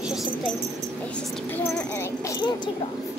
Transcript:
It's just something my sister put on and I can't take it off.